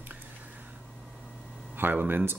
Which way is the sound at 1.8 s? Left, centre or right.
Right.